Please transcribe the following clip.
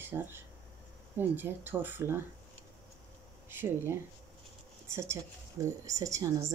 Önce torfla şöyle saçağınızı.